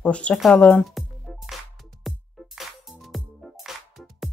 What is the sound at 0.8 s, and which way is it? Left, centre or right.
Music, centre.